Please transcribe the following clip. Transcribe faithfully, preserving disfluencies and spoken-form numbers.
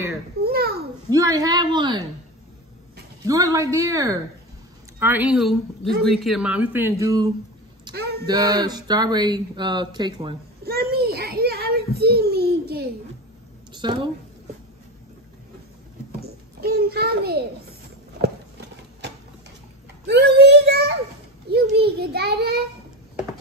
No. You already had one. Yours right there. All right, anywho, this greedy kid of mine, we finna do the strawberry uh, cake one. Mommy, I, I would see me again. So? In have this. You vegan? You vegan, Daddy?